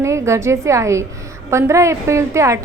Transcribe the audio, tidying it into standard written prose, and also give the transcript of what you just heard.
गरजेचे आहे. 15 एप्रिल ते 18.